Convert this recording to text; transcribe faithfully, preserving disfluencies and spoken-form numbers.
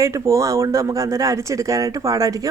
ആയിട്ട് പോകും. അതുകൊണ്ട് നമുക്ക് അന്നേരം അരിച്ചെടുക്കാനായിട്ട് പാടായിരിക്കും.